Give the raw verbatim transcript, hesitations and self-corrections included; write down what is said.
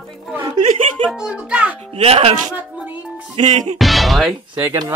Matulog ka! Yes! Salamat, Munings. Okay, second.